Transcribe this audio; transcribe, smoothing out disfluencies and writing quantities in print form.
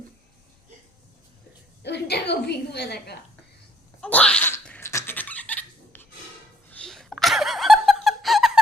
ওটাকে পিকবে দেখা।